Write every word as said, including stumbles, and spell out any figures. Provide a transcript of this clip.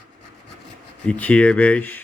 ikiye beş.